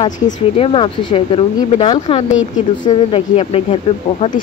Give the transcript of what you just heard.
आज की इस वीडियो में आपसे शेयर करूंगी मिनाल खान ने ईद के दूसरे दिन रखी अपने घर पे बहुत ही।